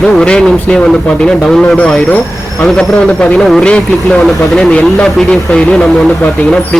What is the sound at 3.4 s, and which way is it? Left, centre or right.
Speech, centre.